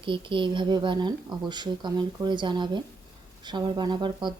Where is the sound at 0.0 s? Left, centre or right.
Right.